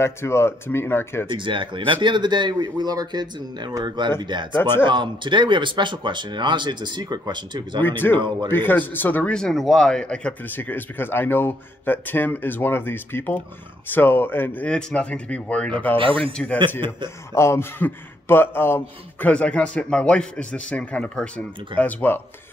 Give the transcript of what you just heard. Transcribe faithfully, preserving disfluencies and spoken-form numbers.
Back to uh, to meeting our kids. Exactly. And at the end of the day, we, we love our kids and, and we're glad to be dads. But That's it. Um, today we have a special question, and honestly, it's a secret question too, because I don't we do even know what it is. because So the reason why I kept it a secret is because I know that Tim is one of these people. Oh, no. So, and it's nothing to be worried about. I wouldn't do that to you. Um, but um, because I can say my wife is the same kind of person Okay. as well.